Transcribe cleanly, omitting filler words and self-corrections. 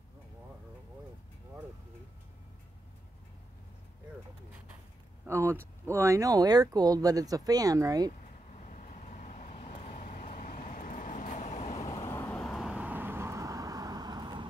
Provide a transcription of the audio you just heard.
No, water, oil, water cooled. Air cooled. Oh, it's, well, I know air cooled, but it's a fan, right?